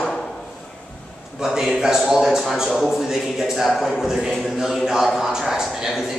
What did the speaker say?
But they invest all their time, so hopefully they can get to that point where they're getting the $1 million contracts and everything.